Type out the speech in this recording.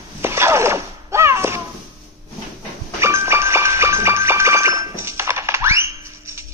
(no speech)